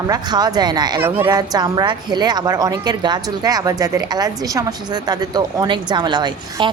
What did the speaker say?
খাওয়া যায় না। অ্যালোভেরার চামড়া খেলে আবার অনেকের গা চুলকায়, আবার যাদের অ্যালার্জির সমস্যা আছে তাদের তো অনেক ঝামেলা হয়।